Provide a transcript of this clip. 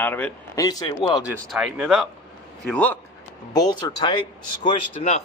Out of it. And you say, well, just tighten it up. If you look, the bolts are tight, squished to nothing.